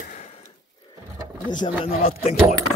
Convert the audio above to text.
Vi ser om det är något vatten kvar.